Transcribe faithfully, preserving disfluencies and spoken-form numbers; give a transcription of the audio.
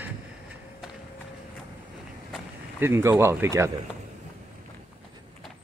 Didn't go well together.